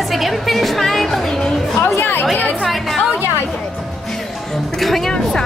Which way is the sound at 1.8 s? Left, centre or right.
Left.